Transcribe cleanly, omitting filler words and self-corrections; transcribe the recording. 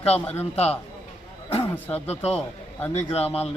ఇంకా మరింత శ్రద్ధతో అన్ని గ్రామాలని.